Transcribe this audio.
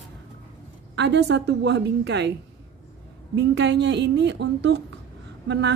Ada satu buah bingkai. Bingkainya ini untuk menahan.